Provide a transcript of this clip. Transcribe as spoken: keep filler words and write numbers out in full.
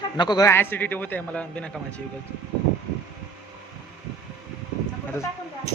नको ग, ॲसिडिटी होते मला बिना कामाची उगाच. आता. टाकून द्या.